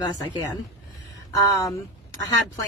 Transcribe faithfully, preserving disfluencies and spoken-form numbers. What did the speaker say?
Best I can. Um, I had planned.